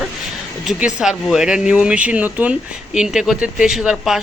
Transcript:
ঝুঁকি সার্ভো, এটা new machine, নতুন, ইনটেক হচ্ছে 23,500।